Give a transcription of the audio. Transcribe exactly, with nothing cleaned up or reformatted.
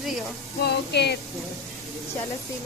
रही हो? पॉकेट। चलो।